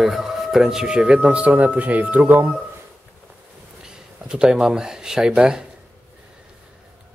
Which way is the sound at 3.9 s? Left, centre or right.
Centre.